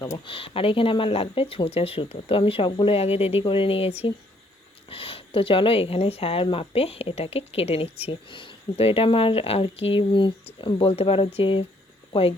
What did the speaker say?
আর এখানে আমার লাগবে ছোঁচার সুতো। তো আমি সবগুলোই আগে রেডি করে নিয়েছি। তো চলো এখানে সায়ার মাপে এটাকে কেটে নিচ্ছি। তো এটা আমার আর কি বলতে পারো যে কয়েক।